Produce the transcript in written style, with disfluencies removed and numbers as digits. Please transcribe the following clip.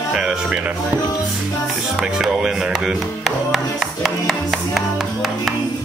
Yeah, that should be enough. Just mix it all in there good.